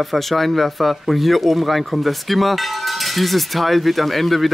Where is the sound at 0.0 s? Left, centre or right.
Centre.